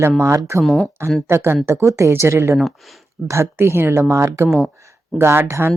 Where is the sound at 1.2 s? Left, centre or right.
Right.